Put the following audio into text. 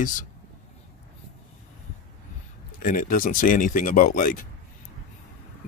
And it doesn't say anything about like